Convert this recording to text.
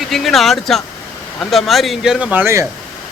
ஜிங்குன்னு ஆடிச்சான். அந்த மாதிரி இங்க இருங்க மழைய.